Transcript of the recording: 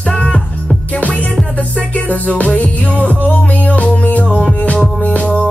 Stop. Can't wait another second. 'Cause the way you hold me, hold me, hold me, hold me, hold.